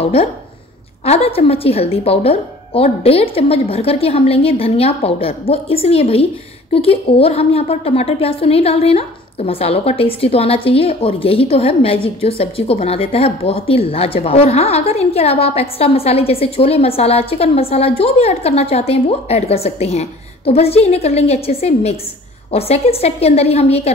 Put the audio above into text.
Powder, आधा चम्मच ही हल्दी पाउडर और 1.5 चम्मच भर करके हम लेंगे धनिया पाउडर। वो इसलिए भाई क्योंकि और हम यहाँ पर टमाटर प्याज तो नहीं डाल रहे ना, तो मसालों का टेस्ट ही तो आना चाहिए और यही तो है मैजिक जो सब्जी को बना देता है बहुत ही लाजवाब। और हाँ, अगर इनके अलावा आप एक्स्ट्रा मसाले जैसे छोले मसाला, चिकन मसाला जो भी ऐड करना चाहते हैं वो ऐड कर सकते हैं। तो बस जी इन्हें कर लेंगे अच्छे से मिक्स। और सेकंड स्टेप के अंदर ही हम ये कर